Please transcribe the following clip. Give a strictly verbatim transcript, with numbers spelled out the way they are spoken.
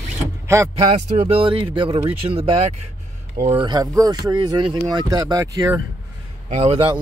Have pass-through ability to be able to reach in the back or have groceries or anything like that back here uh, without